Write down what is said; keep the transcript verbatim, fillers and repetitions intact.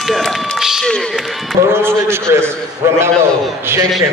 Shig, Burrows, Ridgecrest, Romello, Jenkins.